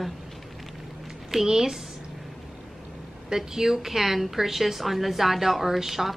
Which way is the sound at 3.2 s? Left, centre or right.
Centre.